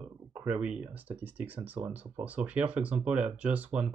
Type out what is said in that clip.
query statistics and so on and so forth. So here, for example, I have just one